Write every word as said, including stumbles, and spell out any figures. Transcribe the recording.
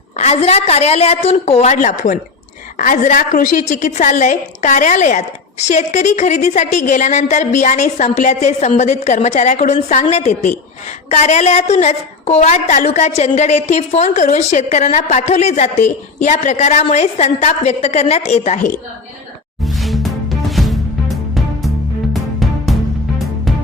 आजरा कार्यालयातून कोवाडला फोन. आजरा कृषी चिकित्सालय कार्यालयात शेतकरी खरेदीसाठी गेल्यानंतर बियाणे संपल्याचे संबंधित कर्मचाऱ्याकडून सांगण्यात येते. कार्यालयातूनच कोवाड, तालुका चंदगड येथे फोन करून शेतकऱ्यांना पाठवले जाते. या प्रकारामुळे संताप व्यक्त करण्यात येत आहे.